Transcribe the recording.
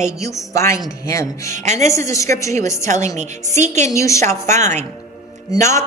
May you find him. And this is the scripture he was telling me. Seek and you shall find. Knock.